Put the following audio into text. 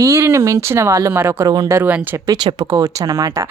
వీరిని మించిన వాళ్ళు మరొకరు ఉండరు అని చెప్పి చెప్పుకోవచ్చు అనమాట.